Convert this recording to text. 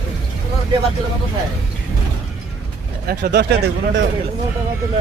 15 টাকা বাদ দিলে কত থাকে? 110 টাকা দেখবো, 15 টাকা।